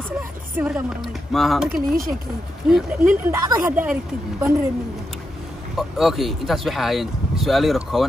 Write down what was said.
Islaantiisa markaa maqlay. Maaha. Marka laii sheekeeyey, nin indha adag haddaa aragtid waa nin reer miyiga. Okay, intaas waxay ahaayeen su-aalo yar kooban.